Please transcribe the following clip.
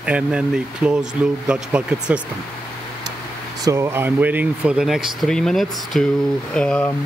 And then the closed loop Dutch bucket system. So I'm waiting for the next 3 minutes to